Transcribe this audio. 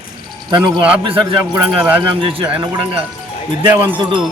తను ఒక officer job కూడా రాజీనామా చేసి ఆయన కూడా విద్యావంతుడు.